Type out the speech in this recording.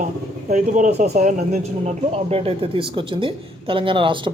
రైతు భరోసా సాయాన్ని అందించనున్నట్లు అప్డేట్ అయితే తీసుకొచ్చింది తెలంగాణ రాష్ట్ర.